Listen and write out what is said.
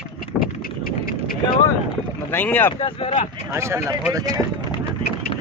बताएंगे आप? माशाल्लाह बहुत अच्छा है।